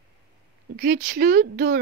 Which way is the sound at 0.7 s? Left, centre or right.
Right.